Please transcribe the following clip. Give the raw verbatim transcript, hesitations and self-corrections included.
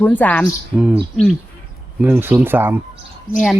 ศูนย์สาม อืม อืม หนึ่งศูนย์สาม แม่น